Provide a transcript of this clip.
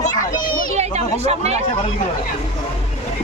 মোদিরাই জামের সামনে।